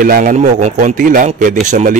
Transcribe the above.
Kailangan mo. Kung konti lang, pwedeng sa maliit.